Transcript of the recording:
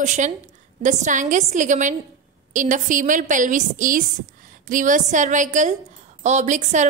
Question: the strongest ligament in the female pelvis is reverse cervical, oblique.